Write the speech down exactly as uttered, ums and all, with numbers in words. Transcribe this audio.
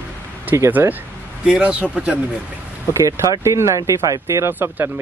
ठीक है सर। तेरह सौ पचानवे रुपये। Okay, thirteen ninety five, तेरह सौ पचानवे।